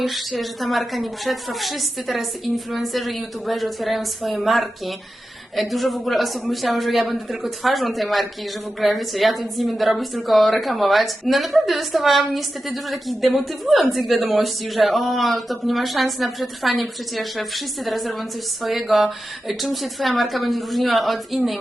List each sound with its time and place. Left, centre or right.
0.0 s a woman's voice: centre